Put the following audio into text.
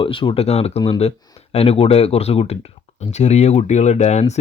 ഷൂട്ടൊക്കെ നടക്കുന്നുണ്ട്. അതിന്റെ കൂടെ കുറച്ച് ചെറിയ കുട്ടികൾ ഡാൻസ്.